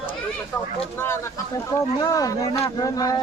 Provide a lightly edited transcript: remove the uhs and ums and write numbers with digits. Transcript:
ก้มเนอะเงยหน้าขึ้นเลย